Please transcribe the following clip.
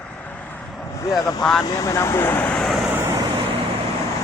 เนี่ยสะพานเนี่ยแม่น้ำมูล